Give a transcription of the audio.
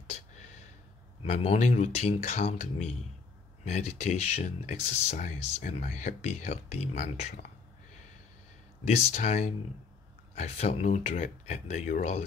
My morning routine calmed me, meditation, exercise, and my happy, healthy mantra. This time, I felt no dread at the urologist.